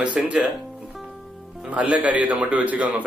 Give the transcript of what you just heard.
செஞ்ச நல்ல காரியத்தை மட்டும் வச்சுக்கோங்க.